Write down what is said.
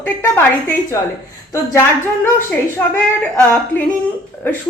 প্রত্যেকটা বাড়িতেই চলে। তো যার জন্য সেই সবের ক্লিনিং।